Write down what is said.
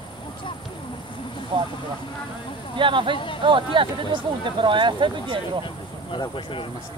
Tia, ma fai... Oh, Tia, siete due punte però, stai più dietro. Guarda questa cosa.